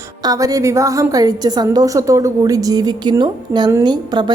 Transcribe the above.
അവരെ വിവാഹം കഴിച്ച് സന്തോഷത്തോടു കൂടി ജീവിക്കുന്നു. നന്ദി.